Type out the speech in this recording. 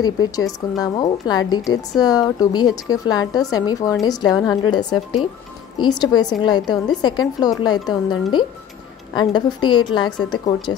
Repeat చేసుకుందాము. Flat details: 2 BHK flat, semi furnished, 1100 SFT, east ఫేసింగ్లో అయితే ఉంది. సెకండ్ ఫ్లోర్లో అయితే ఉందండి. అండ్ 58 ల్యాక్స్ అయితే కోట్ చేస్తున్నారు.